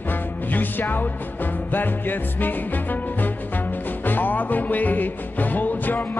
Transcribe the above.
You shout, that gets me, or the way you hold your